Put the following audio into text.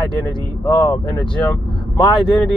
Identity in the gym. My identity.